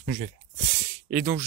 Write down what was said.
Je vais faire. Et donc.